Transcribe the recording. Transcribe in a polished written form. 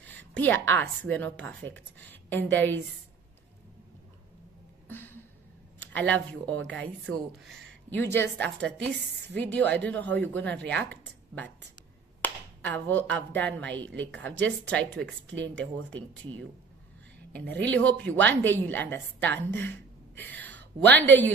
Pia us, we are not perfect. And there is, I love you all, guys. So you just, after this video, I don't know how you're gonna react, but I've done my, like, I've just tried to explain the whole thing to you. And I really hope you one day you'll understand. One day you'll